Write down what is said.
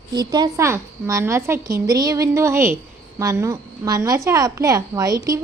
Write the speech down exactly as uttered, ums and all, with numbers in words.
इतिहास हा मानवाचा केंद्रीय बिंदू आहे. मानव मानवाच्या आपल्या वाईटी.